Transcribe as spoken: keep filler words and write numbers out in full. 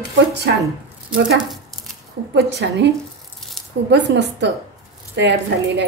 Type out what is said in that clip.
खूपच छान बघा, खूपच छान आहे, खूपच मस्त तयार झालेलं आहे.